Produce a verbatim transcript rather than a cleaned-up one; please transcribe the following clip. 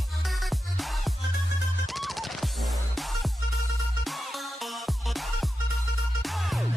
(no speech)